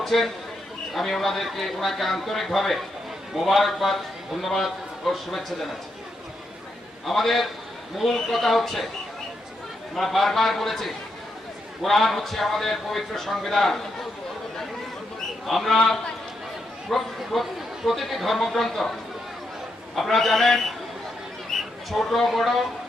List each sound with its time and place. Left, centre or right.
0.0 s a man's voice: centre
7.1 s a man's voice: centre
9.9 s a man's voice: centre
15.4 s a man's voice: centre
20.0 s a man's voice: centre
21.5 s a sound: centre
21.8 s a man's voice: centre